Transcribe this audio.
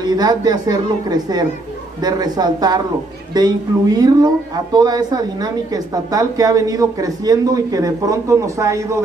De hacerlo crecer, de resaltarlo, de incluirlo a toda esa dinámica estatal que ha venido creciendo y que de pronto nos ha ido.